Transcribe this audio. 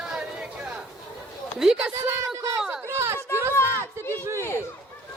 Віка, широко! Трошки, розслабся, біжи!